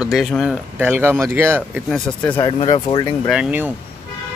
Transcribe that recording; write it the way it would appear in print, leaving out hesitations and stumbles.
देश में तहलका मच गया, इतने सस्ते side mirror folding brand new.